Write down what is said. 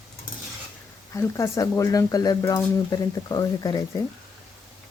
हलकासा golden colour brown होईपर्यंत हे करायचं आहे.